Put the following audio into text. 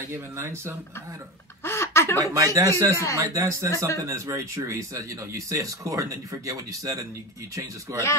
I give a 9 some? I don't. My dad says something that's very true. He said, you know, you say a score and then you forget what you said and you change the score.